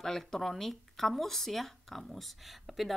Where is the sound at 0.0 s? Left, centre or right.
Centre.